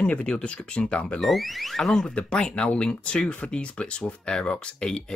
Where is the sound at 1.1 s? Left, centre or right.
Centre.